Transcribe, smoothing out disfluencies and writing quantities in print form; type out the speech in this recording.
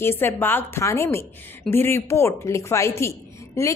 केसरबाग थाने में भी रिपोर्ट लिखवाई थी।